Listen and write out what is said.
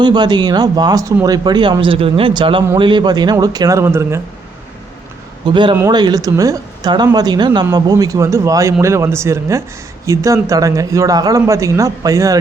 பூமி பார்த்தீங்கன்னா வாஸ்து முறைப்படி அமைஞ்சிருக்குதுங்க. ஜல மூலையிலே பார்த்தீங்கன்னா உங்களுக்கு கிணறு வந்துருங்க. குபேர மூளை இழுத்துமே தடம் பார்த்தீங்கன்னா நம்ம பூமிக்கு வந்து வாயு மூலையில் வந்து சேருங்க. இதுதான் தடங்க. இதோட அகலம் பார்த்தீங்கன்னா 16.